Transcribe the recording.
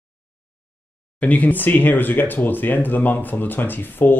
And you can see here as we get towards the end of the month on the 24th,